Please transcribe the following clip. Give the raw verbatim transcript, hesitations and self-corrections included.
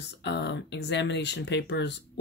Um, examination papers.